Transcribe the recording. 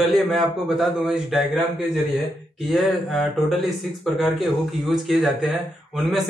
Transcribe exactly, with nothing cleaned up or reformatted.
चलिए मैं आपको बता दूंगा इस डायग्राम के जरिए कि ये टोटली सिक्स प्रकार के हुक यूज किए जाते हैं। उनमें से।